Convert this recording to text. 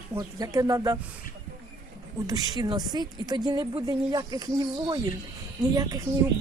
От, яке треба у душі носити, і тоді не буде ніяких ні воїн, ніяких ні.